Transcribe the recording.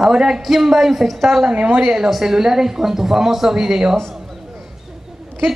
Ahora, ¿quién va a infestar la memoria de los celulares con tus famosos videos? ¿Qué